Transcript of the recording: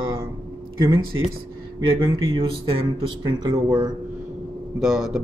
Cumin seeds. We are going to use them to sprinkle over the